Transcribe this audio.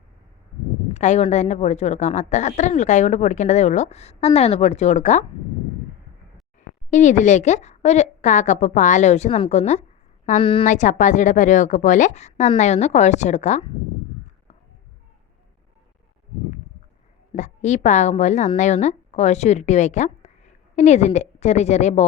കൈ കൊണ്ട് തന്നെ പൊടിച്ചു കൊടുക്കാം. അത്രയേ ഉള്ളൂ, കൈ കൊണ്ട് പൊടിക്കേണ്ടതേ ഉള്ളൂ. നന്നായി ഒന്ന് പൊടിച്ചു കൊടുക്കാം. ഇനി ഇതിലേക്ക് ഒരു 1/4 കപ്പ് പാലൊഴിച്ച് നമുക്കൊന്ന് നന്നായി ചപ്പാത്തിയുടെ പരുവമൊക്കെ പോലെ നന്നായി ഒന്ന് കുഴച്ചെടുക്കാം. ഈ പാകം പോലെ നന്നായി ഒന്ന് കുഴച്ച് ഉരുട്ടി വയ്ക്കാം. ഇനി ഇതിന്റെ ചെറിയ ചെറിയ